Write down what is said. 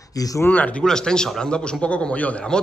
Hizo un artículo extenso hablando pues un poco como yo de la moto.